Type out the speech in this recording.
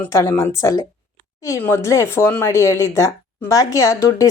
ಅಂತಾಳೆ ಮನಸ್ಸಲ್ಲೇ. ಈ ಮೊದಲೇ ಫೋನ್ ಮಾಡಿ ಹೇಳಿದ್ದ, ಭಾಗ್ಯ ದುಡ್ಡು.